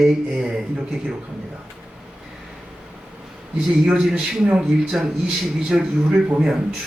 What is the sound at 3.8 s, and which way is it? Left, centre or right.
A man's voice, centre.